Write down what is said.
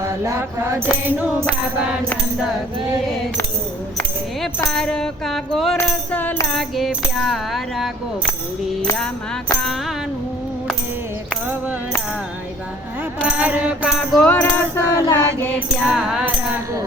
લખ જેનું બાબા નંદ ઘેરે ઝૂલે. પારકા ગોરસ લાગે પ્યારા, ગોકુળિયામાં કાનુડે ખવરાવ્યા. પારકા ગોરસ લાગે પ્યારા.